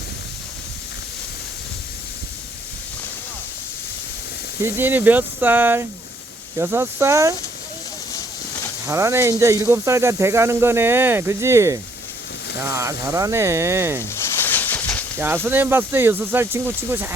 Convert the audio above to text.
희진이 몇 살? 6살? 잘하네. 이제 7살가 돼가는 거네. 그지? 야, 잘하네. 야, 선생님 봤을 때 6살 친구 잘.